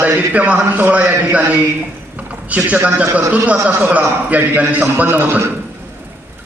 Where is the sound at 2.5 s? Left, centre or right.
Right.